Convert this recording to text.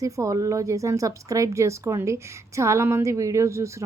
Follow చేసి and subscribe చేసుకోండి. చాలామంది వీడియోస్ చూస్తున్నారు.